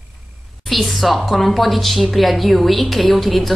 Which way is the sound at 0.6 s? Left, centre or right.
Centre.